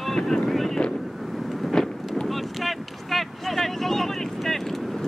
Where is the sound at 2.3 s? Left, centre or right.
Centre.